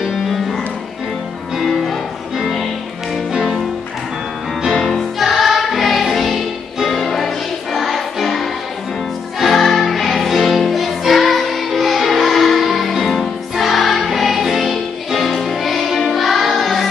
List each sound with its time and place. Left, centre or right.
0.0 s music: centre
1.6 s music: centre
4.7 s music: centre